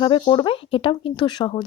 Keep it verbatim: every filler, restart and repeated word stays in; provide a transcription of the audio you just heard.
ভাবে করবে, এটাও কিন্তু সহজ।